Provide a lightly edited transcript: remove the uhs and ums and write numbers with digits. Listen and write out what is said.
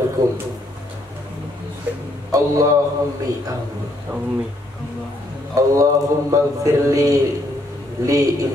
Allahumma ighfir li.